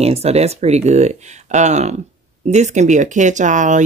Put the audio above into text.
So that's pretty good. This can be a catch-all.